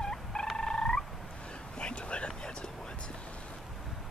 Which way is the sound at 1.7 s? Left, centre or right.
Left.